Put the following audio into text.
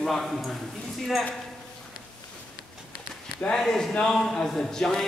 Rock behind me. Can you see that? That is known as the giant.